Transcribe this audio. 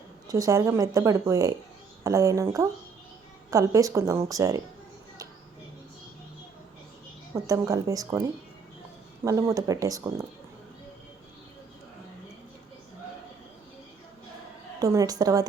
చూసారుగా మెత్తబడిపోయాయి. అలాగైనాక కలిపేసుకుందాం ఒకసారి. మొత్తం కలిపేసుకొని మళ్ళీ మూత పెట్టేసుకుందాం. 2 మినిట్స్ తర్వాత.